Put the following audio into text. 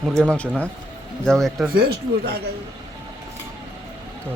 মুরগির মাংস না? যাও একটা। ফ্রেশ। তো।